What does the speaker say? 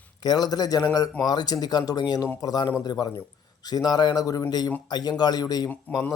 കേരളത്തിലെ ജനങ്ങൾ മാറി ചിന്തിക്കാൻ തുടങ്ങിയെന്നും പ്രധാനമന്ത്രി പറഞ്ഞു. ശ്രീനാരായണ ഗുരുവിന്റെയും അയ്യങ്കാളിയുടെയും മന്ന